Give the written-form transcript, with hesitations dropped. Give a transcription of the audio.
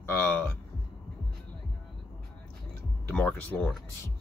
DeMarcus Lawrence.